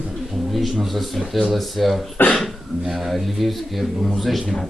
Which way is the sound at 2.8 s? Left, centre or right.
Centre.